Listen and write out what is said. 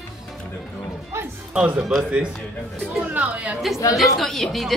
How was the birthday? So loud, yeah. Just don't eat.